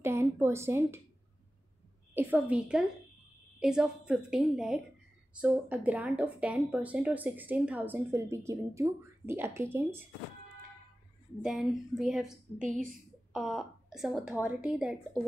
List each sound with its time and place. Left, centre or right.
0.0 s a sound: centre
2.1 s speech: centre
11.4 s speech: centre
12.5 s a woman's voice: right
13.3 s a woman's voice: centre